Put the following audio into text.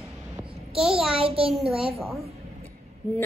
¿Qué hay de nuevo?